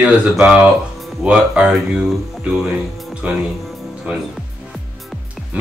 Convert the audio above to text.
Is about what are you doing 2020?